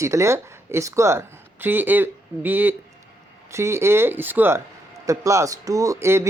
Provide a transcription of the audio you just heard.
তাহলে square 3ab, 3a square, তাহলে plus 2ab।